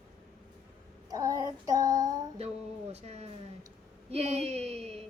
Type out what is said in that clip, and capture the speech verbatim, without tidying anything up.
โตโต โดใช่ เย้